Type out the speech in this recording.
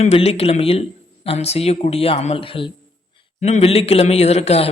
வெள்ளிக்கிழமையில் நாம் செய்யக்கூடிய அமல்கள். இன்னும் வெள்ளிக்கிழமை எதற்காக?